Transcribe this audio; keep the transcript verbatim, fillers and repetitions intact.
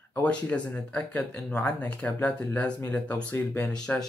أول شي لازم نتأكد إنه عنا الكابلات اللازمة للتوصيل بين الشاشة.